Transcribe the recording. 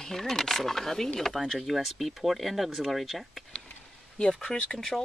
Here in this little cubby, you'll find your USB port and auxiliary jack. You have cruise control.